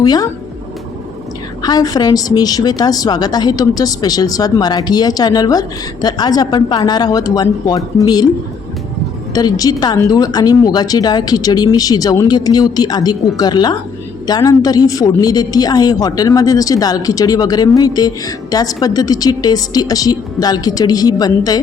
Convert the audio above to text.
घेऊया. Hi friends, मी श्वेता. स्वागत आहे तुमचं स्पेशल स्वाद मराठी या चॅनलवर. तर आज आपण पाहणार आहोत one pot meal. तर जी तांदूळ आणि मुगाची डाळ खिचडी मी शिजवून घेतली होती आधी कुकरला, त्यानंतर ही फोडणी देती आहे. हॉटेलमध्ये जशी दाल खिचडी वगैरे मिळते, त्याच पद्धतीची टेस्टी अशी दाल खिचडी ही बनते.